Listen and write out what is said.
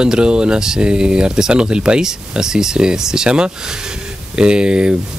Encuentro nace Artesanos del País, así se llama.